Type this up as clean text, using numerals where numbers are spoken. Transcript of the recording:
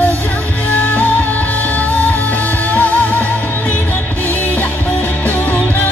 Lidah tidak bertulang.